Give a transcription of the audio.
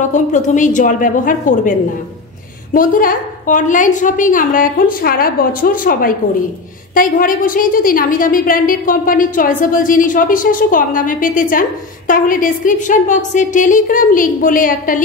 রকম প্রথমেই জল ব্যবহার করবেন না। বন্ধুরা, অনলাইন শপিং আমরা এখন সারা বছর সবাই করি, তাই ঘরে বসেই যদি নামি দামি ব্র্যান্ডেড কোম্পানির চয়েসেবল জিনিস অবিশ্বাস্য কম দামে পেতে চান, তাহলে ডেসক্রিপশন বক্সে টেলিগ্রাম লিঙ্ক বলে একটা